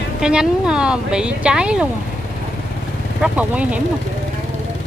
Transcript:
Cái nhánh bị cháy luôn, rất là nguy hiểm luôn.